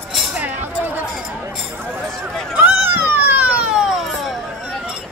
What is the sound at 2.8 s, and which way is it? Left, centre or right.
Vehicle, right.